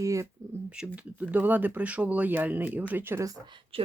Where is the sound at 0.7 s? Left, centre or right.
Centre.